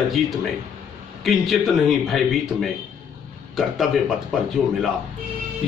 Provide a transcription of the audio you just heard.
जीत में, किंचित नहीं भयभीत में, कर्तव्य पथ पर जो मिला।